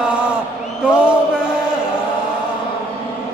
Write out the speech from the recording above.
Dog være.